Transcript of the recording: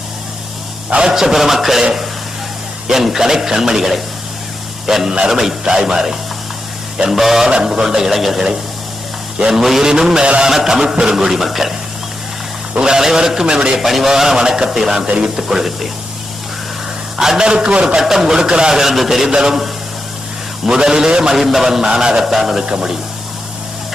அமைச்ச பெருமக்களே, என் கலை கண்மணிகளே, என் அருமை தாய்மாரே, என்பால் அன்பு கொண்ட இளைஞர்களே, என் உயிரினும் மேலான தமிழ் பெருங்குடி மக்களே, உங்கள் அனைவருக்கும் என்னுடைய பணிவான வணக்கத்தை நான் தெரிவித்துக் கொள்கின்றேன். அண்ணனுக்கு ஒரு பட்டம் கொடுக்கிறார்கள் என்று தெரிந்ததும் முதலிலே மகிழ்ந்தவன் நானாகத்தான் இருக்க முடியும்.